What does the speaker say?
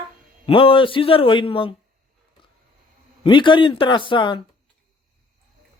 मग सीझर होईन, मग मी करीन त्रास सहन.